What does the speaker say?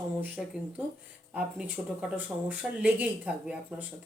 সমস্যা কিন্তু আপনি ছোটোখাটো সমস্যা লেগেই থাকবে আপনার সাথে।